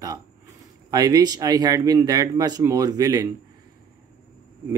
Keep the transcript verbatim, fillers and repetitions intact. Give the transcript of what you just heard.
I wish I had been that much more villain.